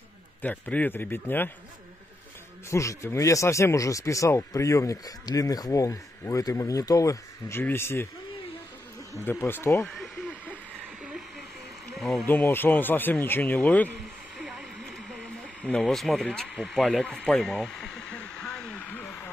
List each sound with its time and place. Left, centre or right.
0.4 s speech: left
2.7 s speech: left
7.6 s speech: left
9.5 s speech: left
11.9 s speech: centre
12.3 s speech: left
13.9 s a sound: centre
15.8 s speech: centre
18.1 s a sound: left
18.4 s radio: centre